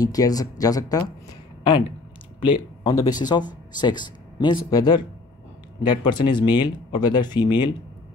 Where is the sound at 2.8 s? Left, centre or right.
Centre.